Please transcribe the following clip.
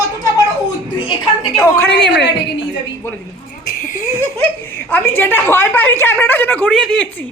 কতটা বড় উট, তুই এখান থেকে ওখানে নিয়ে আমরা ডেকে নিয়ে যাবি। বলে দিলাম। আমি যেটা ভয় পাই, আমি ক্যামেরাটা যেটা ঘুরিয়ে দিয়েছি।